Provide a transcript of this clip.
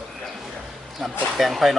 งานตกแต่งภายน